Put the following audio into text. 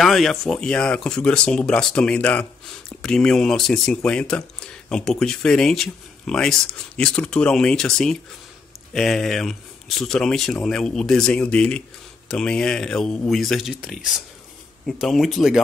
E a configuração do braço também da Premium 950 é um pouco diferente, mas estruturalmente assim, estruturalmente não, né? O desenho dele também é o Wizard 3. Então, muito legal.